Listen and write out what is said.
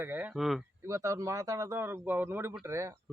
ಇವತ್ತು ಅವ್ರು ಮಾತಾಡೋದು ಅವ್ರು ನೋಡಿಬಿಟ್ರೆ.